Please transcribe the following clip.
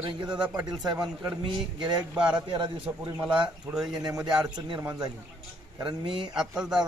दादा पाटील साहेबांकडे मी गेल्या एक 12-13 दिवसापूर्वी मला थोडं येण्यामध्ये अडचण निर्माण झाली, कारण मी आत्ताच दादा.